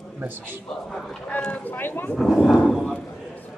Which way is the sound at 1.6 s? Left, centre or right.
Left.